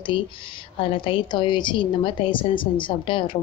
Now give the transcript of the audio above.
ஊற்றி அதில் தயிர் துவைய வச்சு இந்த மாதிரி தயிர் சாதம் செஞ்சு சாப்பிட்டா ரொம்ப.